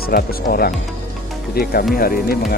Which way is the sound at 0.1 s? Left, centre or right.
Left.